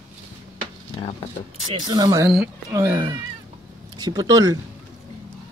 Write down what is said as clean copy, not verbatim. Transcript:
Apa to? Ito naman, si Putol.